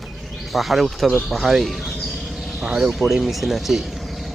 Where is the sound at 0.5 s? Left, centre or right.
Centre.